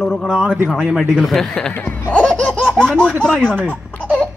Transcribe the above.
और आंख दिखाना ये मेडिकल पे। मैंने कितना ही हमें।